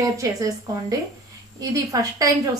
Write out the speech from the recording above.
Share చేసేసుకోండి. ఇది first time.